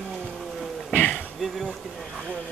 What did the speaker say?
Две веревки.